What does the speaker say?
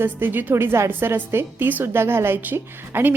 असते जी थोडी जाडसर असते ती सुद्धा घालायची आणि.